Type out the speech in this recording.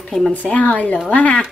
Thì mình sẽ hơi lửa ha.